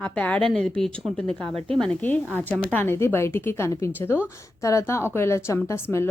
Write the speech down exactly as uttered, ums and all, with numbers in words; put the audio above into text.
ఆ ప్యాడ్ అనేది పీల్చుకుంటుంది కాబట్టి మనకి ఆ చెమట అనేది బయటికి కనిపించదు. తర్వాత ఒకవేళ చెమట స్మెల్.